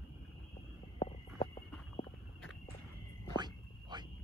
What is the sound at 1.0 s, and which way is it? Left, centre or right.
Walk, left.